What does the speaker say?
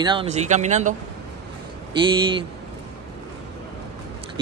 Me seguí caminando y